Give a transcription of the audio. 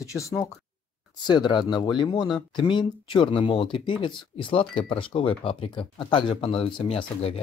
Чеснок, цедра одного лимона, тмин, черный молотый перец и сладкая порошковая паприка. А также понадобится мясо говядины.